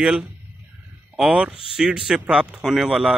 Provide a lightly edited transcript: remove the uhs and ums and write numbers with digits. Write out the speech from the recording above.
और सीड से प्राप्त होने वाला।